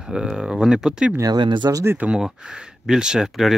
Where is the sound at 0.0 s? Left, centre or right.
Centre.